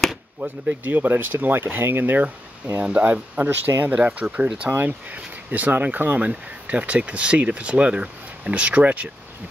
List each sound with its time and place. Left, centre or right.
0.4 s speech: right
4.6 s speech: right